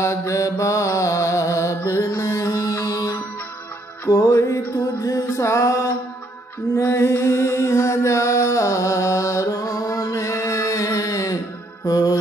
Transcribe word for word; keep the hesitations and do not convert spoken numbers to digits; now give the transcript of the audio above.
जवाब नहीं, कोई तुझ सा नहीं हजारों में हो।